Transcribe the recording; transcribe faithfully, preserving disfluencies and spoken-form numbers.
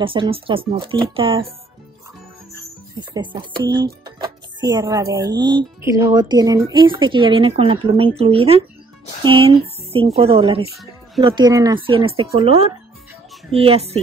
Hacer nuestras notitas. Este es así, cierra de ahí. Y luego tienen este que ya viene con la pluma incluida en cinco dólares. Lo tienen así en este color y así.